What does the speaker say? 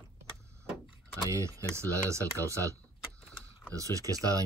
Ahí es el causal. El switch que está dañado.